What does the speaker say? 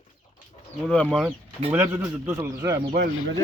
মোবাইলের জন্য যুদ্ধ চলতেছে, মোবাইল নিবে যে।